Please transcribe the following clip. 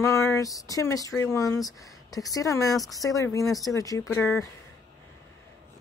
Mars, two mystery ones, Tuxedo Mask, Sailor Venus, Sailor Jupiter.